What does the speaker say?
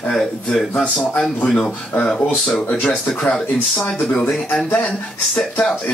The Vincent and Bruno also addressed the crowd inside the building and then stepped out.